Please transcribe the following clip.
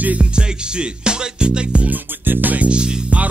Didn't take shit. Who they think they fooling with that fake shit? I